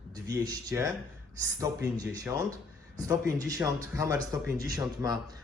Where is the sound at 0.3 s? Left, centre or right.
Centre.